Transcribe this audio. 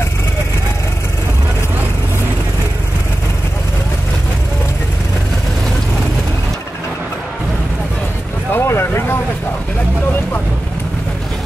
La bola, venga, ¿dónde está?